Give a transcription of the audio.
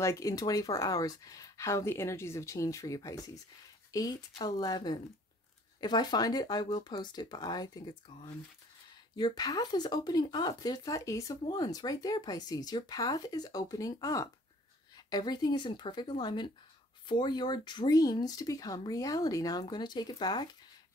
Like in 24 hours, how the energies have changed for you, Pisces. 8/11. If I find it, I will post it, but I think it's gone. Your path is opening up. There's that Ace of Wands right there, Pisces. Your path is opening up. Everything is in perfect alignment for your dreams to become reality. Now I'm going to take it back.